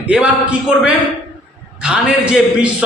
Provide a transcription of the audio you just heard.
এবার কি করবেন, ধানের যে বীজ।